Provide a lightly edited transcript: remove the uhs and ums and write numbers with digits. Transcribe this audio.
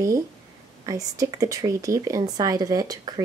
I stick the tree deep inside of it to create.